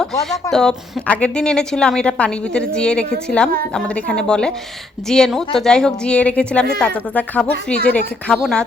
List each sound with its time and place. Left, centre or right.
0.5 s a woman's voice: centre
1.0 s a woman's voice: left
1.4 s a woman's voice: centre
6.1 s a woman's voice: left
8.3 s a woman's voice: centre